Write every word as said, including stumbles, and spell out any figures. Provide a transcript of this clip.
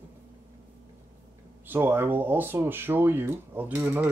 So I will also show you, I'll do another